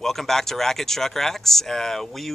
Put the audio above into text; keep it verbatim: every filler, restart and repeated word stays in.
Welcome back to Rackit Truck Racks. Uh, we